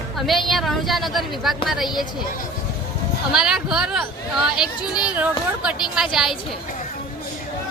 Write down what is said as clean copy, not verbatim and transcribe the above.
અમે અહીંયા રણુજાનગર વિભાગમાં રહીએ છીએ. અમારા ઘર એકચ્યુઅલી રોડ કટિંગમાં જાય છે.